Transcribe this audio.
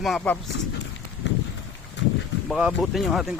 Mga paps. Baka abutin yung ating